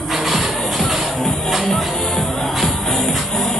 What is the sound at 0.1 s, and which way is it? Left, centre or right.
Music, centre.